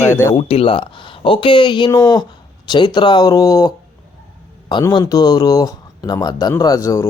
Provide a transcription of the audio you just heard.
Doubt ಇಲ್ಲ. Okay, ಇನ್ನು ಚೈತ್ರ ಅವರು, ಹನುಮಂತು ಅವರು, ನಮ್ಮ ಧನ್ರಾಜ್ ಅವರು.